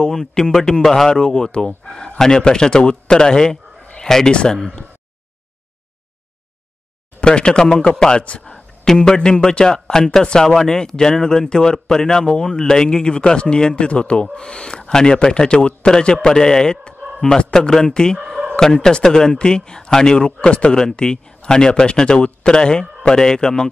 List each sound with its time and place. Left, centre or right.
0.0 s a man's voice: centre
7.2 s speech: left
8.5 s a man's voice: centre
10.5 s speech: centre